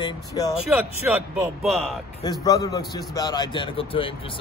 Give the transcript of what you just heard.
Named Chuck. Chuck Chuck Buck. His brother looks just about identical to him, just